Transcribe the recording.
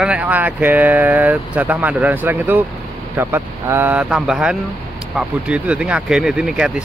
Nek jatah mandoran slang itu dapat tambahan Pak Budi itu, jadi ngageni itu niketi.